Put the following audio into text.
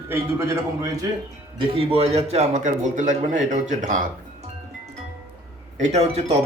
এই দুটো যেরকম রয়েছে দেখেই বোঝা যাচ্ছে, আমাকে আর বলতে লাগবে না। এটা হচ্ছে ঢাক, এটা হচ্ছে তবলা।